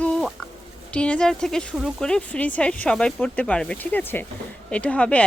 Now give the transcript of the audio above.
Teenager থেকে শুরু করে ফ্রি সাইজ সবাই পড়তে পারবে, ঠিক আছে? এটা হবে।